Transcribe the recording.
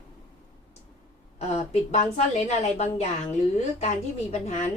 ปิดบังซ่อนเร้นอะไรบางอย่าง หรือการที่มีปัญหา